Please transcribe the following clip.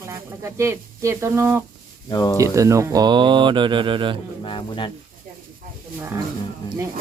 แล้วก็เจโตนก โดย เจตนก โอ้ โดย โดย โดย โดย เพิ่นมามื้อนั้น เพิ่นว่า แนะ